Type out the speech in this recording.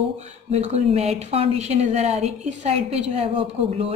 बिल्कुल matte foundation नज़र आ रही है। इस साइड पे जो है वो आपको ग्लो।